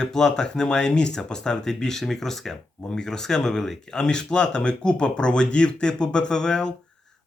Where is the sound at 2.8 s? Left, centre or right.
Left.